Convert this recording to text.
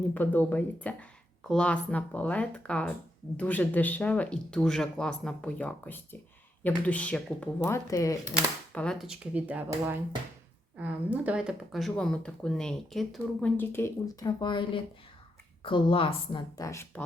Мені подобається. Класна палетка, дуже дешева і дуже класна по якості. Я буду ще купувати палеточки від Eveline. Ну, давайте покажу вам таку Naked Urban Decay Ultraviolet. Класна теж.